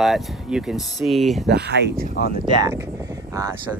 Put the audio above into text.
But you can see the height on the deck. So